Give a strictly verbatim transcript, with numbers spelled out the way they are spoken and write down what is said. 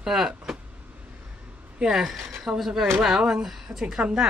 But yeah, I wasn't very well and I didn't come down.